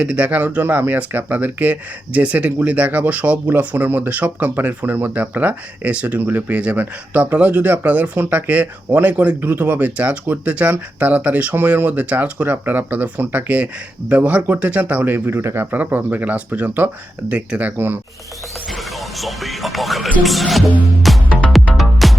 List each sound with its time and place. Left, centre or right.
0.0 s speech: right
15.4 s speech: right
15.7 s speech: right
18.7 s music: centre
20.2 s speech: centre
21.0 s music: centre